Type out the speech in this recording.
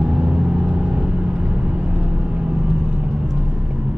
(no speech)